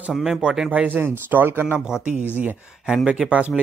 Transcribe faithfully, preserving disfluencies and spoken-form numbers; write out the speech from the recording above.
सब में इंपॉर्टेंट भाई इसे इंस्टॉल करना बहुत ही ईजी है। हैंडबैग के पास में।